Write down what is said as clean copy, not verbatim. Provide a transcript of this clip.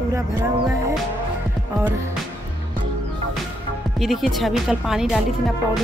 पूरा भरा हुआ है। और ये देखिए छवि कल पानी डाली थी ना पौधों।